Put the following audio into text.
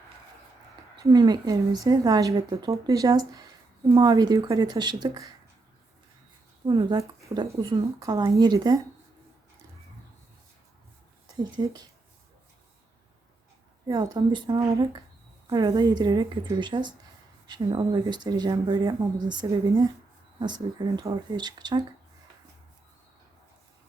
Tüm ilmeklerimizi lacivertle toplayacağız. Bu maviyi de yukarıya taşıdık. Bunu da burada uzun kalan yeri de tek tek bir alttan bir üstten alarak arada yedirerek götüreceğiz. Şimdi onu da göstereceğim böyle yapmamızın sebebini, nasıl bir görüntü ortaya çıkacak.